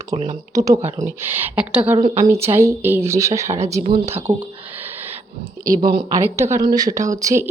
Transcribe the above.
করলাম দুটো কারণে। একটা কারণ, আমি চাই এই জিনিসটা সারা জীবন থাকুক, এবং আরেকটা কারণে সেটা হচ্ছে।